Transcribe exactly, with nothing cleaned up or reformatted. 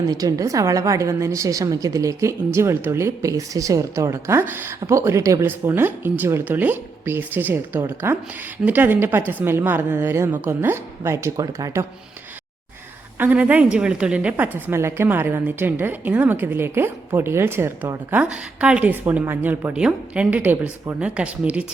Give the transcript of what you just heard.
വന്നിട്ടുണ്ട്. സവാള വാടി വന്നതിന് ശേഷം നമുക്കിതിലേക്ക് ഇഞ്ചി വെളുത്തുള്ളി പേസ്റ്റ് ചേർത്ത് കൊടുക്കാം. അപ്പോൾ ഒരു ടേബിൾ സ്പൂണ് ഇഞ്ചി വെളുത്തുള്ളി പേസ്റ്റ് ചേർത്ത് കൊടുക്കാം. എന്നിട്ട് അതിന്റെ പച്ച സ്മെല്ല് മാറുന്നത് വരെ നമുക്കൊന്ന് വഴറ്റി കൊടുക്കാം കേട്ടോ. അങ്ങനെ ദാ ഇഞ്ചി വെളുത്തുള്ളിന്റെ പച്ച സ്മെല്ലൊക്കെ മാറി വന്നിട്ടുണ്ട്. ഇനി നമുക്കിതിലേക്ക് പൊടികൾ ചേർത്ത് കൊടുക്കാം. കാൽ ടീസ്പൂൺ മഞ്ഞൾപ്പൊടിയും രണ്ട് ടേബിൾ സ്പൂണ് കശ്മീരി.